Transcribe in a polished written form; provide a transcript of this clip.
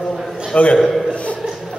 Okay.